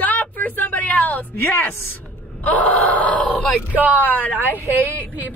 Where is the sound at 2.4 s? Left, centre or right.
Left.